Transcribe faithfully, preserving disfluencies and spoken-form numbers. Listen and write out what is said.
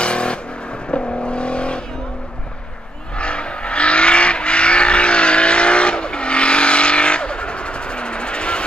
Δύο.